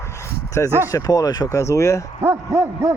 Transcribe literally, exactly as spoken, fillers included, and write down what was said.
To jest jeszcze pole się okazuje.